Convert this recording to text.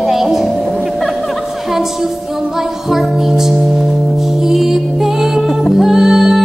Can't you feel my heartbeat keeping?